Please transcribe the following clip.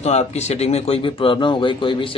तो आपकी सेटिंग में कोई भी प्रॉब्लम हो गई, कोई भी।